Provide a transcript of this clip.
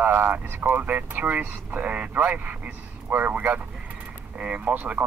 It's called the Tourist Drive. It's where we got most of the